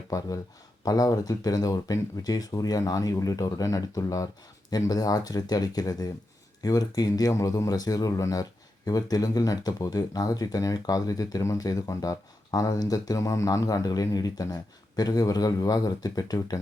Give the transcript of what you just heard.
இருப்பார்கள். பல்லாவரத்தில் பிறந்த ஒரு பெண் விஜய், சூர்யா, நானி உள்ளிட்டோருடன் நடித்துள்ளார் என்பது ஆச்சரியத்தை அளிக்கிறது. இவருக்கு இந்தியா முழுவதும் ரசிகர்கள் உள்ளனர். இவர் தெலுங்கில் நடித்தபோது நாகசைதன்யாவை காதலித்து திருமணம் செய்து கொண்டார். ஆனால் இந்த திருமணம் 4 ஆண்டுகளே நீடித்தன. பிறகு இவர்கள் விவாகரத்து பெற்றுவிட்டனர்.